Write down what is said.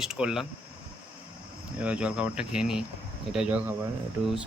করলাম, এবার জলখাবারটা খেয়ে নিই। এটা জলখাবার, একটু।